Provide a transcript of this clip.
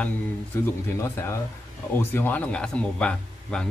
Sử dụng thì nó sẽ oxy hóa, nó ngã sang màu vàng, vàng.